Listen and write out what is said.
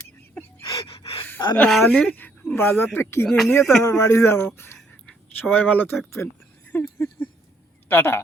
আর না হলে বাজারটা কিনে নিয়ে তারপর বাড়ি যাব। সবাই ভালো থাকবেন। টাটা।